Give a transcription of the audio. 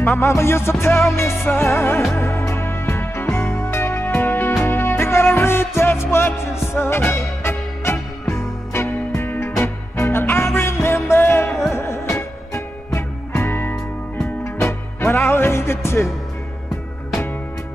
My mama used to tell me, son, you're gonna reap just what you sow. And I remember when I was 82.